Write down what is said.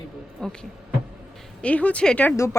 ওকে, এই হচ্ছে এটার।